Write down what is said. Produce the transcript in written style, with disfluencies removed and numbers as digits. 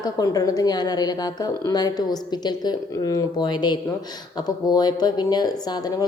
കാക്ക കൊണ്ടുവരണത് ഞാനറിയില്ല. കാക്ക ഉമ്മാനായിട്ട് ഹോസ്പിറ്റലിലേക്ക് പോയതായിരുന്നു. അപ്പോൾ പോയപ്പോൾ പിന്നെ സാധനങ്ങൾ.